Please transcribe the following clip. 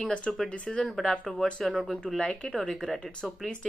A stupid decision, but afterwards you are not going to like it or regret it. So please.